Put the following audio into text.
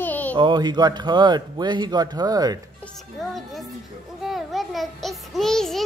Oh, he got hurt. Where he got hurt? It's sneezing.